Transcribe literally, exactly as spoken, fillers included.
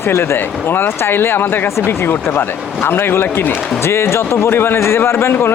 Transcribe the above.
ফেলে দেয়, ওনারা চাইলে আমাদের কাছে বিক্রি করতে পারে, আমরা এগুলো কিনি। যে যত পরিমাণে দিতে পারবেন কোনো।